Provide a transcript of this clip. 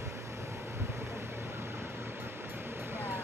Yeah.